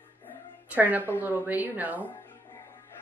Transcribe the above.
Turn up a little bit, you know.